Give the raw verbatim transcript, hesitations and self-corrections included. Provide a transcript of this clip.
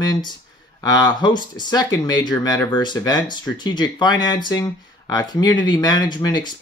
Uh, host second major metaverse event, strategic financing, uh, community management.